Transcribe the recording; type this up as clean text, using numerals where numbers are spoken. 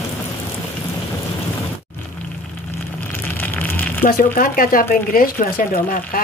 Masukkan kecap Inggris 2 sendok makan.